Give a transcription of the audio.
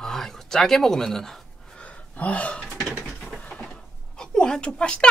아, 이거 짜게 먹으면은 완전 맛있다.